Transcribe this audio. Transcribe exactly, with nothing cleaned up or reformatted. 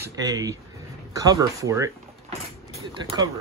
A cover for it. Get that cover.